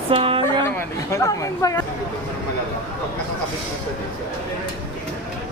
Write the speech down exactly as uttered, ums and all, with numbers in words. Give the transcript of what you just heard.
Sayang. Naman, ikaw naman. Pag nakakabit na siya dito.